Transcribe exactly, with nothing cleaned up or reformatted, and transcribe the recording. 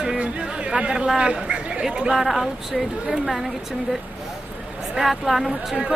Gadyrlap, etibara alyp şeýdip hemmäniň içinde ýatlanyň üçin.